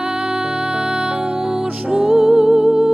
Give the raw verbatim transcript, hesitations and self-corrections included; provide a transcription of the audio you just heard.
Už.